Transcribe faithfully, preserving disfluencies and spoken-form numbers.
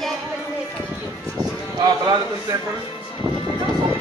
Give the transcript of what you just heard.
Ah, Bladerperslepel.